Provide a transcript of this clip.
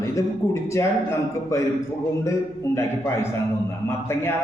ഇത് കുടിച്ചാൽ നമുക്ക് പരിപ്പ് കൊണ്ട് ഉണ്ടാക്കിയ പായസമാണ് തോന്നുക. മത്തങ്ങ.